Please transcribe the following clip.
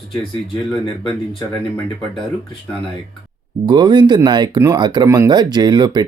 చేసి జైల్లో నిర్బంధించారని మండిపడ్డారు కృష్ణానాయక్. గోవింద్ నాయక్ను అక్రమంగా జైల్లో.